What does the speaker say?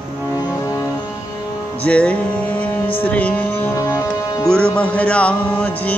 Jai Shri Guru Maharaj.